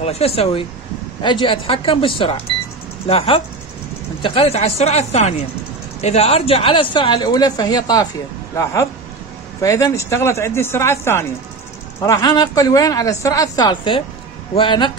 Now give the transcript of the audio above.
شو أسوي؟ اجي اتحكم بالسرعة. لاحظ انتقلت على السرعة الثانية. إذا ارجع على السرعة الأولى فهي طافية، لاحظ، فإذا اشتغلت عندي السرعة الثانية. راح انقل وين؟ على السرعة الثالثة وانقل.